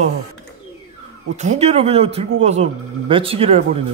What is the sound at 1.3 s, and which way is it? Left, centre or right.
Speech, right.